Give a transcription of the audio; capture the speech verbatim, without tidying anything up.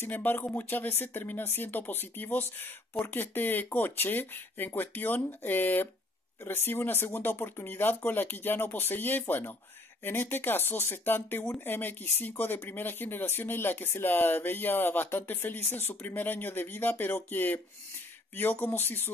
Sin embargo, muchas veces terminan siendo positivos porque este coche en cuestión eh, recibe una segunda oportunidad con la que ya no poseía. Y bueno, en este caso se está ante un M X cinco de primera generación en la que se la veía bastante feliz en su primer año de vida, pero que vio como si su